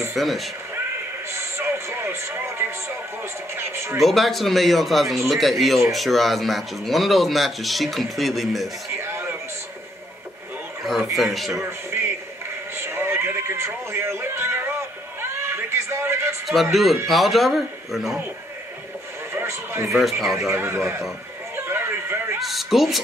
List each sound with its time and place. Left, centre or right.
0.1 s speech: centre
1.3 s a sound: right
3.5 s speech: right
4.0 s speech: centre
8.9 s a sound: right
11.1 s speech: centre
12.7 s a sound: right
16.7 s speech: centre
19.4 s a man's voice: right
20.0 s speech: centre
20.5 s speech: right
21.5 s music: right
22.4 s speech: centre